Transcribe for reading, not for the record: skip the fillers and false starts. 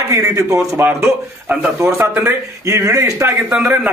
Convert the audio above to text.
ಈ ರೀತಿ ತೋರಿಸಬಾರ್ದು ಅಂತ ತೋರ್ಸಾತನ್ರಿ. ಈ ವಿಡಿಯೋ ಇಷ್ಟ ಆಗಿತ್ತಂದ್ರೆ.